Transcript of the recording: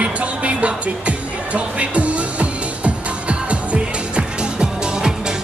He told me what to do. He told me.